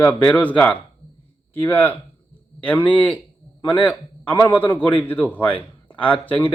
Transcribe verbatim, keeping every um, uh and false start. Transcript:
বেরোজগার কিংবা এমনি মানে আমার মতন গরিব যদি হয় আর চেংড়িটা।